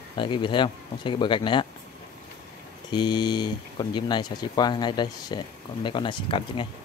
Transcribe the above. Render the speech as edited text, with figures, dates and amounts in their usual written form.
Đây quý vị thấy không? Trong cái bờ gạch này á, thì con nhím này sẽ đi qua ngay đây, sẽ còn mấy con này sẽ cắn chứ ngay.